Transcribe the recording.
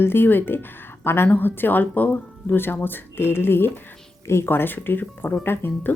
Healthy ওয়েতে বানানো হচ্ছে। অল্প 2 চামচ তেল দিয়ে এই কড়াইশুঁটির পরোটা কিন্তু।